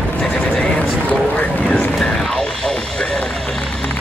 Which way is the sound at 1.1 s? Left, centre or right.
Left.